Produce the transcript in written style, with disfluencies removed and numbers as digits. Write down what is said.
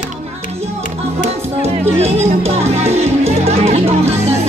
มาโยกเอาความโศกทิ้งไป บ่ฮักก็